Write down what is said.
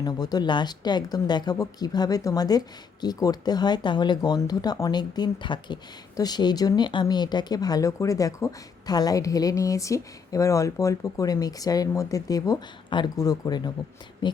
নেবো। তো লাস্টে একদম দেখাবো কিভাবে তোমাদের কি করতে হয়, তাহলে গন্ধটা অনেক দিন থাকে। তো সেই জন্যে আমি এটাকে ভালো করে দেখো থালায় ঢেলে নিয়েছি। এবার অল্প অল্প করে মিক্সচারের মধ্যে দেব আর গুঁড়ো করে নেবো।